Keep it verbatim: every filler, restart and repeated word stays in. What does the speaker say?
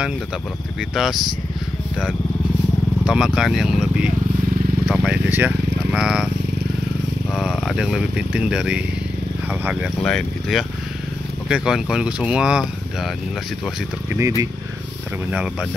Tetap beraktivitas dan utamakan yang lebih utama ya guys ya, karena uh, ada yang lebih penting dari hal-hal yang lain gitu ya. Oke kawan-kawanku semua, dan inilah situasi terkini di Terminal Bandar.